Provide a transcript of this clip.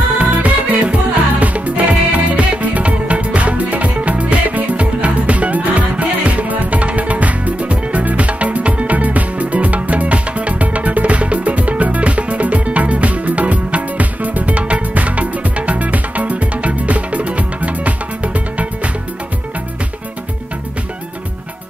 Ne b'i fo la, ne b'i fo ma wele, ne b'i fo la, a diɲɛ ye wa.